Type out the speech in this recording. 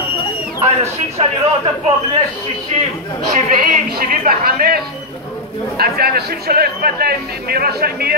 האנשים שאני רואה אותם פה בני 60, 70, 75, אז זה אנשים שלא אכפת להם מראש.